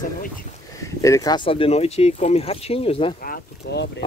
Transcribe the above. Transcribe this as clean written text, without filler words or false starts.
Ele caça de noite e come ratinhos, né? Rato, cobra.